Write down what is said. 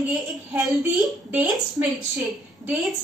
एक healthy dates milk shake. Dates.